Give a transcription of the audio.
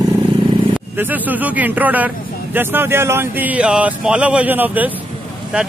This is Suzuki Intruder. Just now they have launched the smaller version of this, that